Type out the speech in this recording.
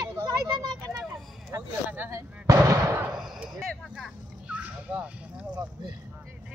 लगा है।